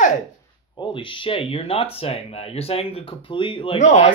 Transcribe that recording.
Holy shit, you're not saying that. You're saying the complete, like, No, I